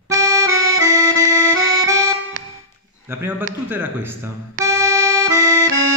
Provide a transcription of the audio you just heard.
La prima battuta era questa.